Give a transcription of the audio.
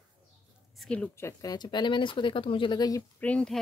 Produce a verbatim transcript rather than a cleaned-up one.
इसकी look check करें। अच्छा, पहले मैंने इसको देखा तो मुझे लगा ये प्रिंट है।